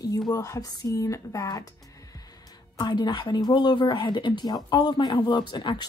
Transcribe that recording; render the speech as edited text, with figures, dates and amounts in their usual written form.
You will have seen that I did not have any rollover. I had to empty out all of my envelopes and actually